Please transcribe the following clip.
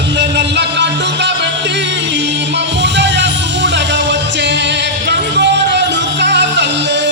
నల్ల కాటుక పెట్టి మమ్ముదయ చూడగా వచ్చే గంగోరేణుకా తల్లే.